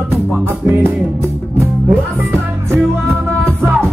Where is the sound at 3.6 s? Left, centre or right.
Right.